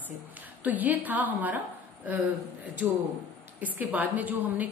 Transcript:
से। तो ये था हमारा जो इसके बाद में जो हमने।